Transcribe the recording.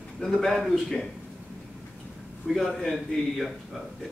Then the bad news came. We got a